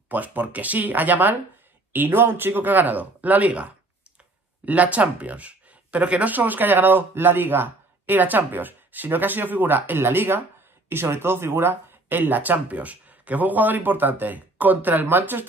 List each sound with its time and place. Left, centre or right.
0.1 s speech: right
1.9 s speech: right
6.3 s speech: right